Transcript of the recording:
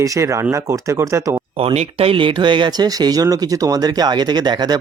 এসে রান্না করতে করতে তো অনেকটাই লেট হয়ে গেছে, সেই জন্য কিছু তোমাদেরকে আগে থেকে দেখাতে।